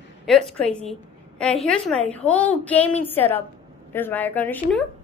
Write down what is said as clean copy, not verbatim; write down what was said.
It's crazy. And here's my whole gaming setup. Here's my air conditioner.